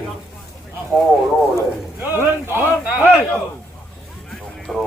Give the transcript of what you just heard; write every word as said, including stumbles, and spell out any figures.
โอ้โล่เลย หนึ่งสองเฮ้ย ตรง